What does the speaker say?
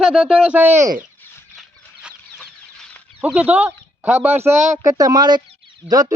છે, જતો રહ્યો છે. શું કીધું? ખબર છે કે તમારે જતું.